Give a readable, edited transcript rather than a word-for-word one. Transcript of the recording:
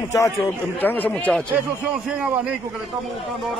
Muchacho, ese muchacho. Esos son 100 abanicos que le estamos buscando ahora.